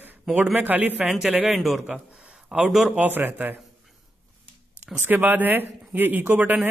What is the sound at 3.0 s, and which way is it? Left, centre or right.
Speech, right.